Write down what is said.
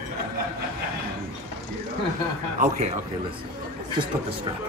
Okay, listen. Just put the strap.